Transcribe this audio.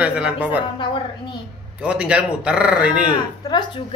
Setelan power? Power ini. Oh, tinggal muter ini. Terus juga.